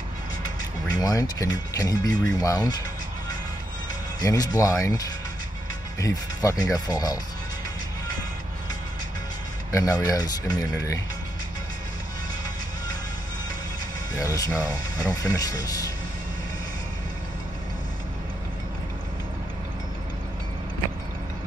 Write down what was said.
Rewind? Can he be rewound? And he's blind. He fucking got full health. And now he has immunity. Yeah, there's no... I don't finish this.